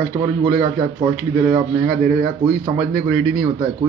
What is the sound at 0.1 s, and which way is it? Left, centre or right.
A man's voice, centre.